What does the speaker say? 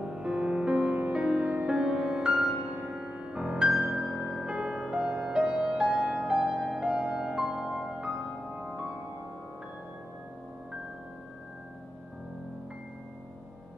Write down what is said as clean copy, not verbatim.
(no speech)